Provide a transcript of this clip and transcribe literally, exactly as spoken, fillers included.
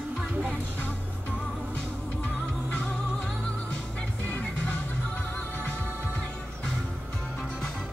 One man show. Oh, oh, oh, oh. Let's hear it for the boy.